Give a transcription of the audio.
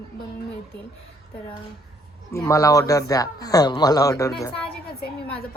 बनवून मिळतील. तर मला ऑर्डर द्या, मला ऑर्डर नाही, द्या. साहजिकच आहे, मी माझं.